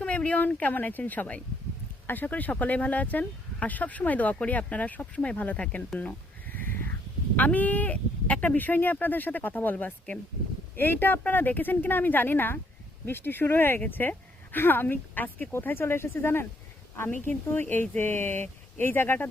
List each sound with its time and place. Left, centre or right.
0.0 s speech: left
6.0 s bleat: left
7.3 s speech: left
15.6 s speech: left